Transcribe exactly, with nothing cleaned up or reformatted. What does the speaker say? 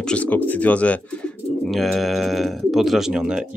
Przez kokcydiozę e, podrażnione.